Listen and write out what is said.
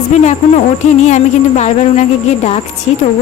Husband এখনও ওঠেনি, আমি কিন্তু বারবার ওনাকে গিয়ে ডাকছি, তবু।